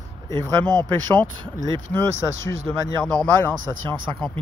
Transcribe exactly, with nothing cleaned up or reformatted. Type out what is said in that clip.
est vraiment empêchante. Les pneus, ça s'use de manière normale, hein, ça tient cinquante mille.